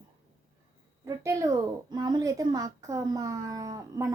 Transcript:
రొట్టెలు మామూలుగా అయితే మా అక్క మా